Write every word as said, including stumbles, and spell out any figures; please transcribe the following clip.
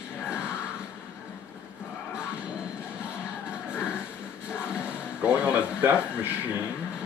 Going on a death machine.